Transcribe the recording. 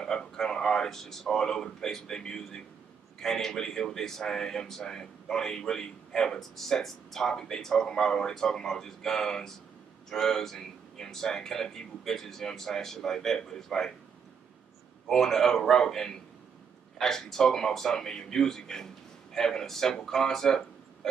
Up and coming artists just all over the place with their music. Can't even really hear what they saying, you know what I'm saying? Don't even really have a set topic they talking about, or they talking about just guns, drugs, and, you know what I'm saying, killing people, bitches, you know what I'm saying, shit like that. But it's like going the other route and actually talking about something in your music and having a simple concept.